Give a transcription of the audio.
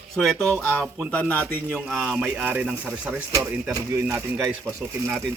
So ito, puntahan natin yung may-ari ng sari-sari store. Interviewin natin guys, pasukin natin.